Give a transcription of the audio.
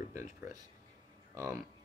Bench press.